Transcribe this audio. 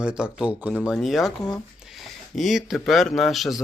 І так толку нема ніякого. І тепер наше